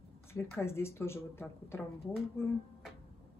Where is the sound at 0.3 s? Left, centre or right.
Centre.